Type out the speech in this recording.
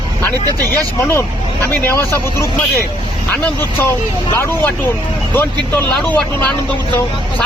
आणि त्याचे यश म्हणून आम्ही नेवासा बुद्रुकमध्ये आनंद उत्सव लाडू वाटून, 2 क्विंटल लाडू वाटून आनंद उत्सव.